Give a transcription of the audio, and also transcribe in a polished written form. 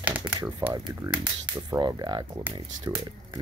Temperature 5 degrees, the frog acclimates to it.